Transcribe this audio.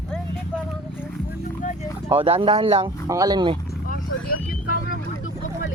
Ay, hindi, parang ano, bulldog nga dyan. Oh, dahan-dahan lang. Ang alin mo. Ah, so di cute ka mo ng bulldog ko.